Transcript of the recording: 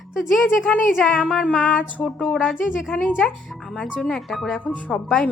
তো যে যেখানেই যায়, আমার মা ছোট ওরা যে যেখানেই যায় আমার জন্য একটা করে এখন সবাই।